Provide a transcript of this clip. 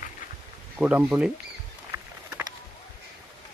കുടംപുളി.